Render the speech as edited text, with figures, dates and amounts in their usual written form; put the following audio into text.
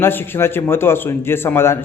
शिक्षणाचे महत्त्व असून जे समाधान.